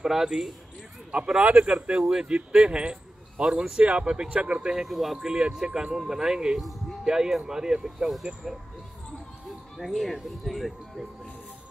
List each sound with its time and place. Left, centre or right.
0.0 s speech: centre; by 4.7 s right
4.7 s speech: centre
5.2 s speech: centre
9.8 s speech: centre